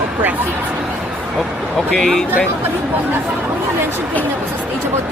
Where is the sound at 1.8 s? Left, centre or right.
Centre.